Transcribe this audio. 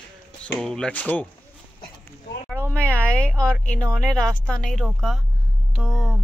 So let's go. पहाड़ों में आए और इन्होंने रास्ता नहीं रोका तो।